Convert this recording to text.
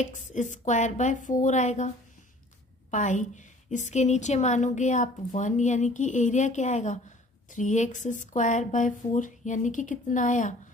X square by 4 आएगा। पाई इसके नीचे मानोगे आप 1, यानी कि एरिया क्या आएगा 3x square by 4, यानी कि कितना आया?